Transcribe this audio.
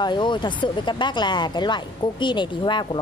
Trời ơi, thật sự với các bác là cái loại Koki này thì hoa của nó.